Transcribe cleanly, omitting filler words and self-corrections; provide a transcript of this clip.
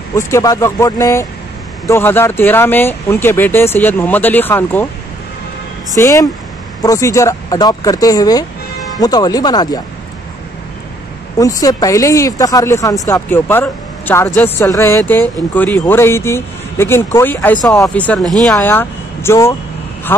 उसके बाद वक्फ बोर्ड ने 2013 में उनके बेटे सैयद मोहम्मद अली ख़ान को same procedure adopt करते हुए मुतवल्ली बना दिया। उनसे पहले ही इफ्तिखार अली ख़ान साहब के ऊपर चार्जेस चल रहे थे, इंक्वायरी हो रही थी, लेकिन कोई ऐसा ऑफिसर नहीं आया जो।